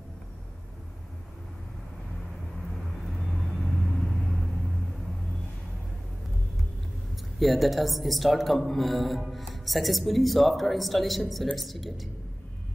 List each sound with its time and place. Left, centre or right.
3.1 s vehicle: centre
7.3 s a woman's voice: centre